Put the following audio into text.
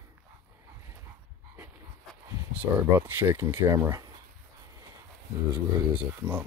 Sorry about the shaking camera. It is what it is at the moment.